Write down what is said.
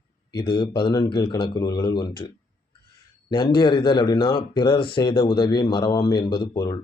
இது 14 கீழ்க்கணக்கு நூல்களுள் ஒன்று. நன்றி அறிதல் அப்படின்னா பிறர் செய்த உதவியை மறவாமை என்பது பொருள்.